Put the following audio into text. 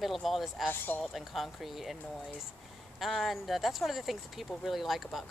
Middle of all this asphalt and concrete and noise. And that's one of the things that people really like about